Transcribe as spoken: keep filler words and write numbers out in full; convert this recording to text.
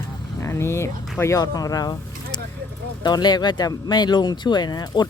อันนี้พอยอดของเรา ตอนแรกว่าจะไม่ลงช่วยนะ อด